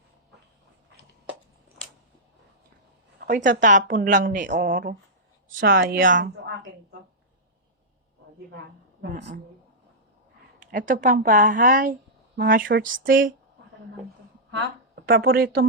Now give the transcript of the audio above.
Ako itatapon lang ni Oro. Sayang. Ito akin to. O, di ba? Ito pang bahay. Mga short stay. Ha? Paborito.